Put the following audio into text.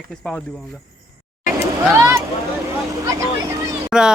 এক পিস পাওয়ার দিব আমরা। আমরা।